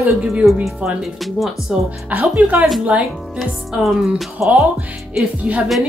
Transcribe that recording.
They'll give you a refund if you want. So I hope you guys like this haul. If you have any